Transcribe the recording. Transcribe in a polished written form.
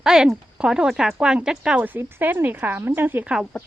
เอ้ย ขอโทษค่ะ กว้างจัก 90 เซนนี่ค่ะ มันจั่งสิเข้า